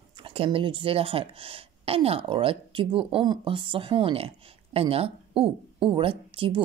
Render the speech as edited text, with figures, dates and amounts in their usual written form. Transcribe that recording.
كمل الجزء الأخير. أنا أرتب الصحون. أنا أرتب.